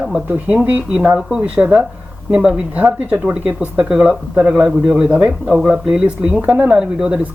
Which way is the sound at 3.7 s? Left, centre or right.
Centre.